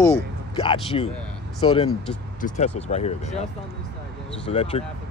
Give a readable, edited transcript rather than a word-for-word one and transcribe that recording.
Got you. Yeah. So then just Tesla's right here then, huh? Just on this side, yeah. Just electric?